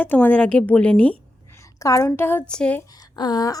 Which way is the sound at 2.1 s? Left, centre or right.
Left.